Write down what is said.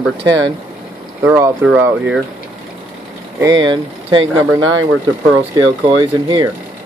Number 10, they're all throughout here. And tank number 9 worth of Pearlscale kois in here.